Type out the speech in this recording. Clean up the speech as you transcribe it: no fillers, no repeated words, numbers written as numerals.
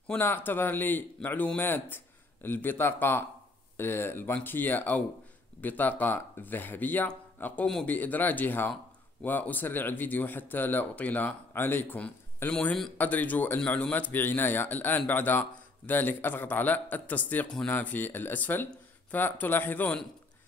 هنا تظهر لي معلومات البطاقة البنكية أو بطاقة ذهبية، أقوم بإدراجها وأسرع الفيديو حتى لا أطيل عليكم. المهم أدرج المعلومات بعناية. الآن بعد ذلك أضغط على التصديق هنا في الأسفل، فتلاحظون.